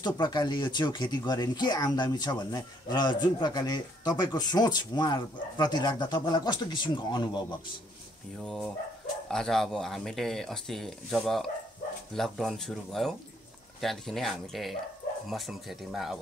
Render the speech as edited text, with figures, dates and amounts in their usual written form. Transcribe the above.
कस्तो प्रकारले यो च्याउ खेती गरे भने के आम्दानी छ भन्ने र जुन प्रकारले तपाईँको सोच उहाँहरूप्रति राख्दा तपाईँलाई कस्तो किसिमको अनुभव भएको छ? यो आज अब हामीले अस्ति जब लकडाउन सुरु भयो त्यहाँदेखि नै हामीले मसरुम खेतीमा अब।